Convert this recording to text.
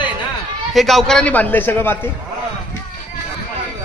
हे गावकऱ्यांनी बांधलंय सगळं माती.